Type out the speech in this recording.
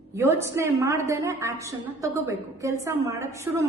ಯೋಚನೆ ಮಾಡ್ದೇನೆ ಆಕ್ಷನ್ ತಗೋಬೇಕು, ಕೆಲಸ ಮಾಡಕ್ ಶುರು.